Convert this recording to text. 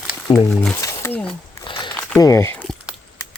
หนึ่ง นี่ไง นี่ไง